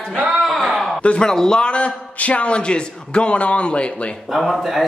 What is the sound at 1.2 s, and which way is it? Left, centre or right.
A man's voice, centre.